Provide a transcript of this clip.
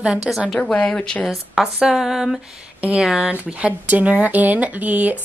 Event is underway, which is awesome. And we had dinner in the